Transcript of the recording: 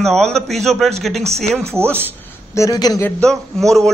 All the piezo plates getting same force, there we can get the more voltage.